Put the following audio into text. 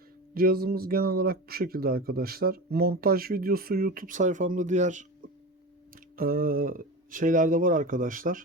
Cihazımız genel olarak bu şekilde arkadaşlar. Montaj videosu YouTube sayfamda diğer şeylerde var arkadaşlar.